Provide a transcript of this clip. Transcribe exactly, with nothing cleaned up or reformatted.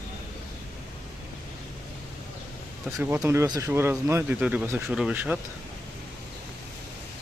আজকে প্রথম রিভার্সে শুভরাজ নয়, দ্বিতীয় রিভার্সে সুরভি সাত।